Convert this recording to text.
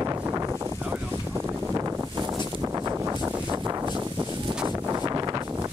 No, we don't.